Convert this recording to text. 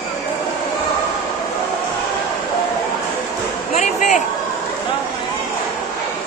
مريم فين؟